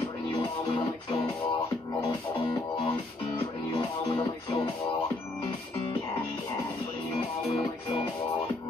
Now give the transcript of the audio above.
Turning you on when the lights go off. Turning you on when the lights go off. Cash, cash. Turning you on when the lights go off.